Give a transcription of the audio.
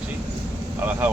அழகாக.